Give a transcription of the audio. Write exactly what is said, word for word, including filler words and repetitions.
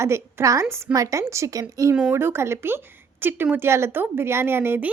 అదే prawns, mutton, chicken ఈ మూడు కలిపి చిట్టి ముత్యాలతో బిర్యానీ అనేది.